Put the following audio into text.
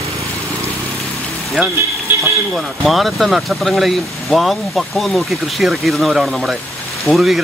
ഞാൻ സത്യൻ കോനാട്ട്. മാനത്തെ നക്ഷത്രങ്ങളെയും വാവും പക്കവും നോക്കി കൃഷി ഇറക്കിയിരുന്നവരാണ് നമ്മുടെ പൂർവികർ.